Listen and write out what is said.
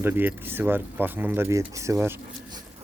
Bir etkisi var, bakımında bir etkisi var.